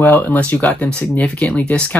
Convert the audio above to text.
Well, unless you got them significantly discounted.